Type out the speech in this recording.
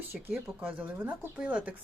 Який я показувала. Вона купила так.